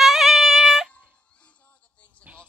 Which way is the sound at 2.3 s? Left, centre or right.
Right.